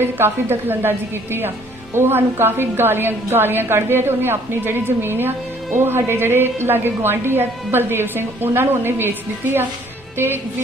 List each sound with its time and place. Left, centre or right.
0.0 s a woman's voice: right